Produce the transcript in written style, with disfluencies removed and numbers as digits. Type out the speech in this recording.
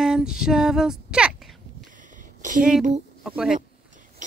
And shovels, check. Cable. Oh, go ahead.